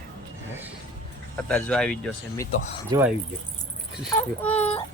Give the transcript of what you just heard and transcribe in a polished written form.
અત્યારે જો આવી ગયો છે મિતો. જો આવી ગયો.